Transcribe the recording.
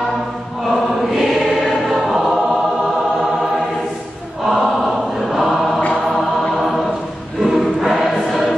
Oh, hear the voice of the Lord, who present.